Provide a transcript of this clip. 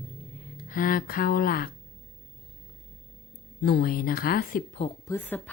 5เข้าหลัก หน่วยนะคะ 16 พฤษภ